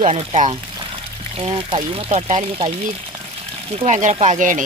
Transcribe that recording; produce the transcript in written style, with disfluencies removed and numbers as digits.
കേട്ടാ. കയ്യുമ്പോൾ തൊട്ടാൽ കൈ എനിക്ക് ഭയങ്കര പകയാണ്.